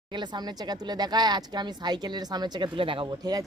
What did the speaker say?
সাইকেলের সামনের চাকা তুলে দেখায়, আজকে আমি সাইকেলের সামনের চাকা তুলে দেখাবো, ঠিক আছে?